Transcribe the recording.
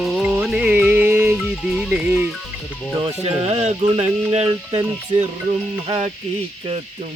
ഓനേ ഇതിലെ ദോഷഗുണങ്ങൾ തൻ സിറും ഹഖീഖത്തും.